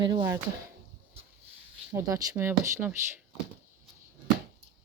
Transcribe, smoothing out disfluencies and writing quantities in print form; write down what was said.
Vardı. O da açmaya başlamış.